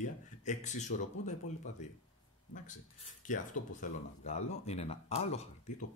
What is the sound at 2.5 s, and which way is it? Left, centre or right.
Speech, left.